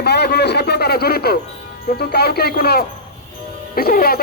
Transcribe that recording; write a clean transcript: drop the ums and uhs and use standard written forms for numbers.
মামলাগুলোর সাথেও তারা জড়িত, কিন্তু কাউকেই কোনো বিচারের।